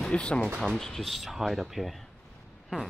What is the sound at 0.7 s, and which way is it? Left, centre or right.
Speech, centre.